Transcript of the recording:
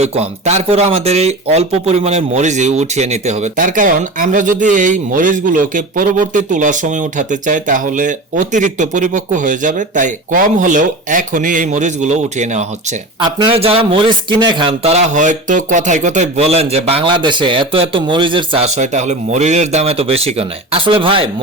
কম। তারপর আমাদের এই অল্প পরিমাণের মরিচই উঠিয়ে নিতে হবে, তার কারণ আমরা যদি এই মরিচগুলোকে পরবর্তী তোলার সময় উঠাতে চাই তাহলে অতিরিক্ত পরিপক্ক হয়ে যাবে। তাই কম হলেও এখনই এই মরিচগুলো উঠিয়ে নেওয়া হচ্ছে। আপনারা যারা মরিচ কিনে খান তারা হয়তো কথায় কথায় বলেন যে বাংলাদেশে এত এত মরিচের চাষ হয়, তাহলে মরিচের দাম এত বেশি কেন? আসলে ভাই,